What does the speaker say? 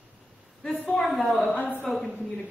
This form, though, of unspoken communication.